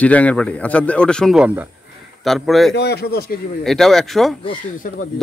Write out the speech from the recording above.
চিটাগাংয়ের পাটি। আচ্ছা, ওটা শুনবো আমরা। তারপরে এটাও 110 কেজি ভাইয়া। এটাও 110 কেজি, সেটা বাদ দিয়ে।